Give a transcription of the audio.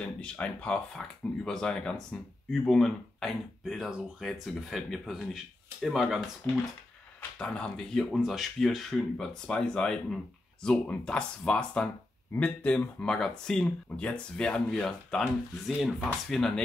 Ein paar Fakten über seine ganzen Übungen. Ein Bildersuchrätsel gefällt mir persönlich immer ganz gut. Dann haben wir hier unser Spiel schön über zwei Seiten. So, und das war's dann mit dem Magazin. Und jetzt werden wir dann sehen, was wir in der